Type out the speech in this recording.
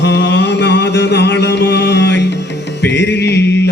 മഹാനാദനാളമായി പേരിൽ.